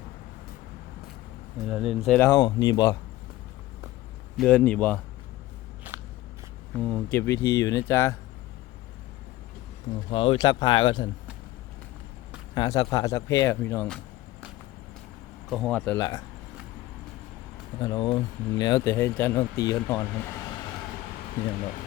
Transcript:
นี่ล่ะเล่นใส่แล้วนี่บ่ เดินนี่บ่ เก็บเวทีอยู่นะจ๊ะ ขอไปซักผ้าก่อนซั่น หาซักผ้าซักแพรพี่น้อง ก็ฮอดแล้วล่ะ เราแล้วแต่ให้อาจารย์ดนตรีเขานอนครับ นี่อย่างเนาะ